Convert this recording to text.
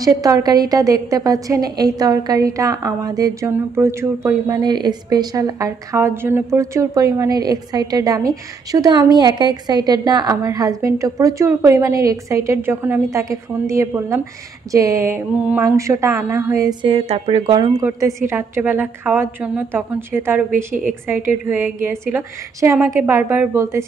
মাংসের তরকারিটা দেখতে পাচ্ছেন, এই তরকারিটা আমাদের জন্য প্রচুর পরিমাণের স্পেশাল আর খাওয়ার জন্য প্রচুর পরিমাণের এক্সাইটেড আমি। শুধু আমি একা এক্সাইটেড না, আমার হাজব্যান্ডও প্রচুর পরিমাণের এক্সাইটেড। যখন আমি তাকে ফোন দিয়ে বললাম যে মাংসটা আনা হয়েছে, তারপরে গরম করতেছি রাত্রেবেলা খাওয়ার জন্য, তখন সে তারও বেশি এক্সাইটেড হয়ে গিয়েছিল। সে আমাকে বারবার বলতেছিল।